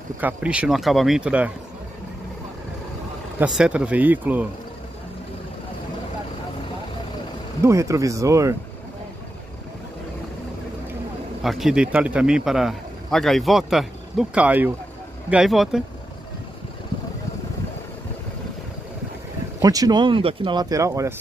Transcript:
O capricho no acabamento da seta do veículo, do retrovisor. Aqui detalhe também para a gaivota do Caio Gaivota. Continuando aqui na lateral, olha.